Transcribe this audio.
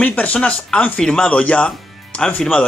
Mil personas han firmado ya.